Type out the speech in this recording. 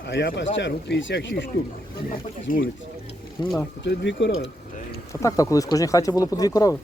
А я пас чергу 56 штук з вулиці. Ну, да. Це дві корови. Та так, колись в кожній хаті було по дві корови.